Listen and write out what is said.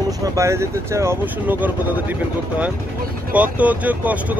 কোনো সময় বাইরে যেতে চায় অবশ্যই নৌকার উপর তাদের ডিপেন্ড করতে হয়। কত যে কষ্ট।